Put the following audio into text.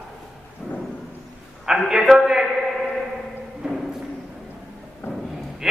आनी तेचोच एक.